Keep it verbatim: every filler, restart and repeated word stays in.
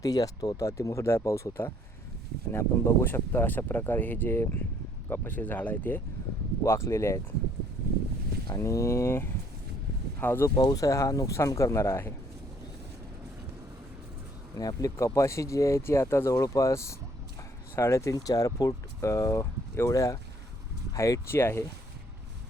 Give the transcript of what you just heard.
अति जास्त होता, अतिमुसळधार पाऊस होता. आणि आपण बघू शकता, अशा प्रकारे हे जे कपाशी झाड आहे ते वाकलेले आहेत आणि हा जो पाऊस आहे हा नुकसान करणारा आहे. आणि आपली कपाशी जी आहे ती आता जवळपास साडेतीन चार फूट एवढ्या हाईटची आहे.